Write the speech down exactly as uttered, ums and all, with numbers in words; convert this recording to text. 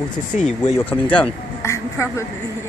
To see where you're coming down. Probably.